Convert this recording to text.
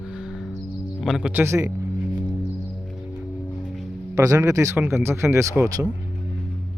మనకు వచ్చేసి ప్రజెంట్గా తీసుకొని కన్స్ట్రక్షన్ చేసుకోవచ్చు.